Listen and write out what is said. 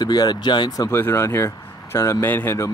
We got a giant someplace around here trying to manhandle me.